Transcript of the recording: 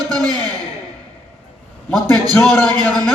ಮತ್ತೆ ಜೋರಾಗಿ ಅದನ್ನ.